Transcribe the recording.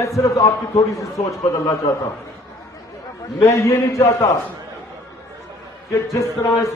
सिर्फ आपकी थोड़ी सी सोच बदलना चाहता हूं। मैं ये नहीं चाहता कि जिस तरह इस